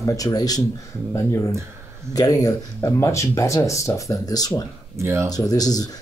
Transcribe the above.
Maturation, then you're getting a much better stuff than this one. Yeah. So this is.